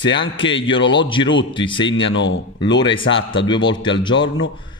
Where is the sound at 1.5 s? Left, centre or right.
Centre.